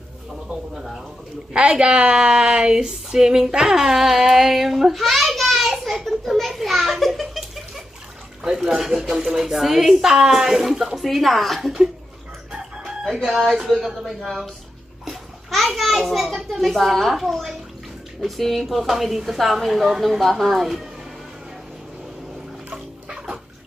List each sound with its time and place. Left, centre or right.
0.4 s a sound: centre
1.5 s a child's voice: centre
13.2 s a woman's voice: centre
14.1 s a woman's voice: centre
22.7 s dog: centre